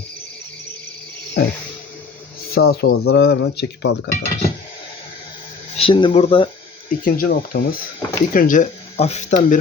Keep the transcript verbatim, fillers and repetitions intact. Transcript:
Evet. Sağa sola zarar vermeden çekip aldık arkadaşlar. Şimdi burada ikinci noktamız. İlk önce hafiften bir